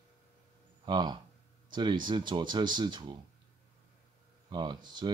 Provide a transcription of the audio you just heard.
啊，这里是左侧视图，啊，所以。